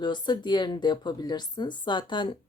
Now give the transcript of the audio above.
Oluyorsa diğerini de yapabilirsiniz. Zaten.